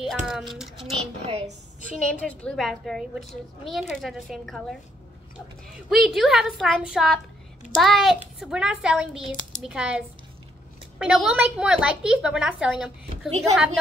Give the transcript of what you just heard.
Named hers. She named hers Blue Raspberry, which is me and hers are the same color. We do have a slime shop, but we're not selling these because, you know, we'll make more like these, but we're not selling them because we don't have no.